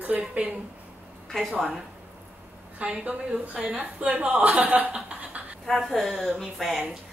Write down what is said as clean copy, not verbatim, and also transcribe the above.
เคยเป็น ใครสอน ใครก็ไม่รู้ใครนะเพื่อนพ่อ ถ้าเธอมีแฟน